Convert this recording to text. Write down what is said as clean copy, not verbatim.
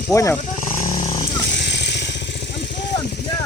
Поняв? Антон, бля!